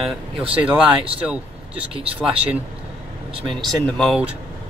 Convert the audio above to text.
You'll see the light still just keeps flashing, which means it's in the mode.